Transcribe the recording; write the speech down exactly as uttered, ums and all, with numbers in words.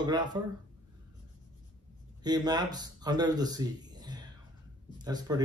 Photographer. He maps under the sea. That's pretty.